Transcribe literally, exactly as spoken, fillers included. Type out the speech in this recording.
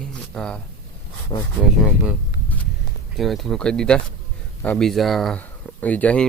હા, ધીમે ધીમે કરી દીધા. આ બીજા બીજા.